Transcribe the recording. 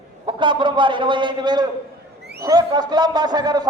బుక్కాపురం వారు 25,000. షేక్ అస్లాం బాషా గారు.